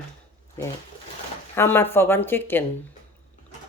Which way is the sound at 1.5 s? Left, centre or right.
Centre.